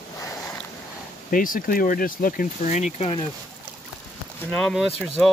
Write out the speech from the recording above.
Basically, we're just looking for any kind of anomalous result.